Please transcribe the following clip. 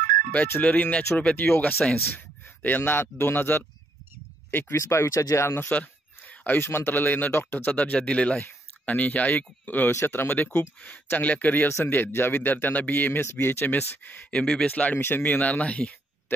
Bachelor in naturopathy yoga science, तर यांना 2021-22च्या GRनुसार आयुष मंत्रालयानं डॉक्टरचा दर्जा दिलेला आहे. आणि ह्याही क्षेत्रामध्ये खूप चांगल्या करिअर संधी आहेत. ज्या विद्यार्थ्यांना BMS, BHMS, MBBSला admission मिळणार नाही.